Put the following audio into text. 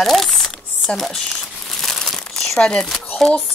Lettuce, some shredded coleslaw.